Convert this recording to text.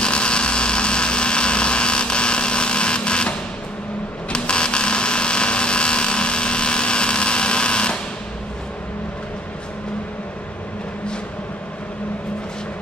(no speech)